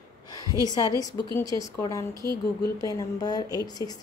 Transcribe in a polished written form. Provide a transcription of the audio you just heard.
ఈ శారీస్ బుకింగ్ చేసుకోవడానికి Google Pay number 86.